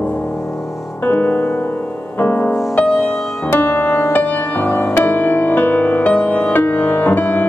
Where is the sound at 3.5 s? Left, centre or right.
Left.